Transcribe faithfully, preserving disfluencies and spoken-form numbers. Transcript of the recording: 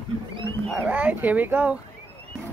All right, here we go.